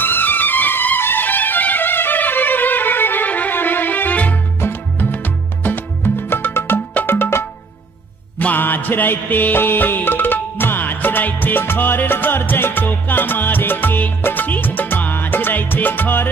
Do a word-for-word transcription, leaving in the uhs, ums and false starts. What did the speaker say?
মাঝ রাইতে মাঝ রাইতে ঘরের দরজায় টোকা মারে কে? ছি, মাঝ রাইতে ঘর।